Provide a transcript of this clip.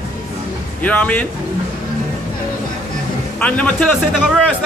You know what I mean? And dem a tell yuh seh it a go worse